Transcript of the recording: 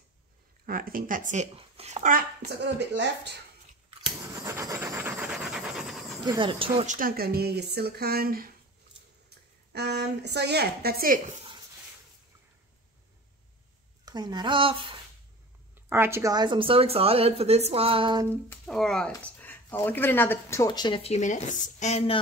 All right, I think that's it. All right, so I've got a bit left. Give that a torch. Don't go near your silicone. So yeah, that's it. Clean that off. All right, you guys, I'm so excited for this one. All right, I'll give it another torch in a few minutes, and